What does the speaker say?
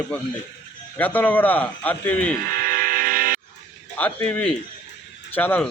అయిపోతుంది. గతంలో కూడా ఆర్టీవీ ఛానల్.